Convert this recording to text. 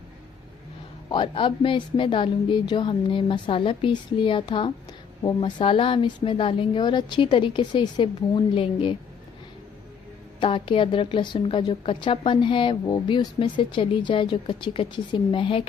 और अब मैं इसमें डालूंगी जो हमने मसाला पीस लिया था वो मसाला हम इसमें डालेंगे और अच्छी तरीके से इसे भून लेंगे ताकि अदरक लहसुन का जो कच्चापन है वो भी उसमें से चली जाए, जो कच्ची कच्ची सी महक।